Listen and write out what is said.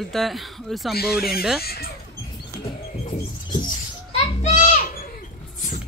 ഒരു സംഭവം ഇവിടെയുണ്ട്.